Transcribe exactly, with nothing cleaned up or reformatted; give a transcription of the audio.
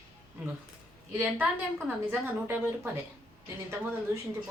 ఇంగో ఇది ఎంత అండి అనుకున్నాను, నిజంగా నూట యాభై రూపాయలే. నేను ఇంత మొదలు చూసించి.